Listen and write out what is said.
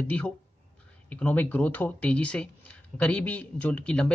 वृद्धि हो, economic growth हो तेजी से, गरीबी जो कि लंबे।